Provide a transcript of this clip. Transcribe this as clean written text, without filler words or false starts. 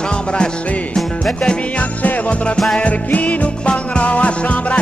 S'embrasser. Peut-être bien que c'est votre père qui nous pognera à s'embrasser.